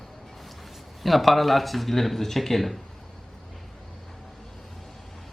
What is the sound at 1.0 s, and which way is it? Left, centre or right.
Speech, centre.